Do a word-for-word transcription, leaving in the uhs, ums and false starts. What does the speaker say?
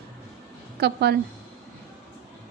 Couple.